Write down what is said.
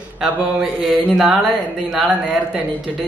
അപ്പോൾ ഇനി നാളെ എന്തെങ്കിലും നാളെ നേരത്തെ എണീറ്റിട്ട്.